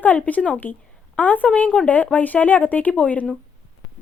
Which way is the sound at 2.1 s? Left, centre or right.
Left.